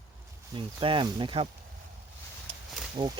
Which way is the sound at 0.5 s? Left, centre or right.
Right.